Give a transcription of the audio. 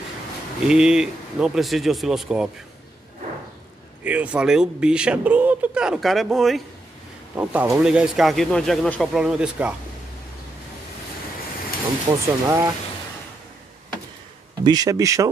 E não precisa de osciloscópio. Eu falei, o bicho é bruto, cara. O cara é bom, hein? Então tá, vamos ligar esse carro aqui e nós diagnosticar o problema desse carro. Vamos funcionar. O bicho é bichão.